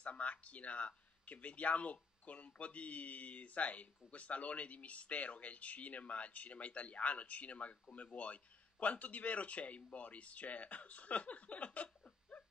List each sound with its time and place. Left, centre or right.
0.0 s speech: left